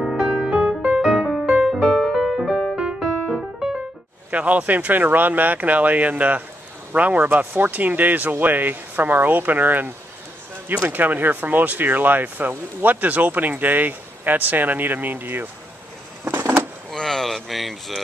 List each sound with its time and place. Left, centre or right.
0.0 s music: centre
1.9 s music: centre
4.3 s speech: right
10.9 s speech: right
16.3 s a sound: right
16.9 s a sound: centre